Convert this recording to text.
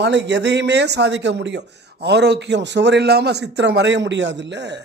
எதையுமே சாதிக்க முடியும். ஆரோக்கியம் சுவர் இல்லாமல் சித்திரம் வரைய முடியாதுல்ல.